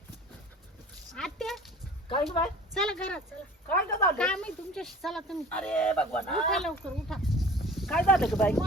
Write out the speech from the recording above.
आत्या. काय ग बाय? चला घरात चला. काय ग झालं? काम आहे तुमच्याशी, चला तुम्ही. अरे भगवान. उठा लवकर उठा. काय झालं ग बाई?